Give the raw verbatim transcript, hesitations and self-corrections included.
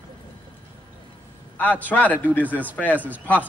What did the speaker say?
I try to do this as fast as possible.